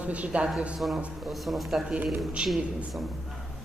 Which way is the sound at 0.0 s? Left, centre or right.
Right.